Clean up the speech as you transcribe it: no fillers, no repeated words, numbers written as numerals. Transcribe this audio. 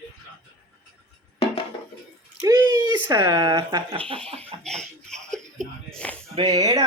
ಬೇಡ.